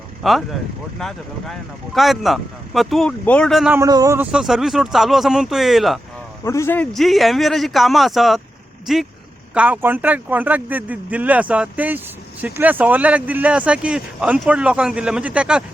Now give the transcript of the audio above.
आं? Board ना सकयल, काय ना बोर्ड. कांयच ना. मग तूं बोर्ड ना म्हणून हो रस्तो सर्वीस रोड चालू आसा म्हणून तूं येयला. म्हणून जी MVRाची कामां आसात, जी कॉन्ट्रॅक्ट दिल्ले आसा, ते शिकले सवरल्याक दिल्ले आसा की अनपड लोकांक दिल्ले? म्हणजे ताका.